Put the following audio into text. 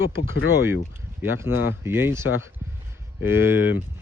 Pokroju, jak na jeńcach.